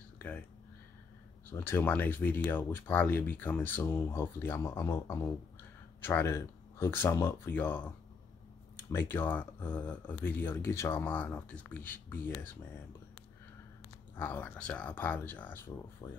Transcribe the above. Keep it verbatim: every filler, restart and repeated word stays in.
Okay. So until my next video, which probably will be coming soon. Hopefully, I'm a, I'm a, I'm gonna try to hook some up for y'all, make y'all uh, a video to get y'all mind off this B S, man. But I, like I said, I apologize for, for